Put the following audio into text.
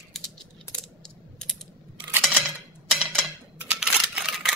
(no speech)